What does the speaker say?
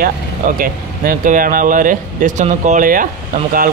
Okay, നിങ്ങൾക്ക് വേണമുള്ളവർ just ഒന്ന് call ചെയ്യുക. നമുക്ക്.